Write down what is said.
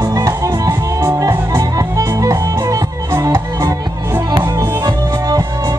(no speech)